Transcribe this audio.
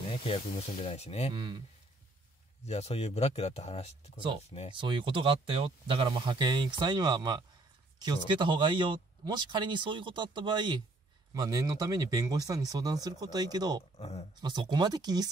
ね、契約結んでないしね。うん。じゃあそういうブラックだった話ってことですね。そういうことがあったよ。だからまあ派遣行く際には、まあ気をつけた方がいいよ。もし仮にそういうことあった場合、まあ念のために弁護士さんに相談することはいいけど、まあそこまで気にす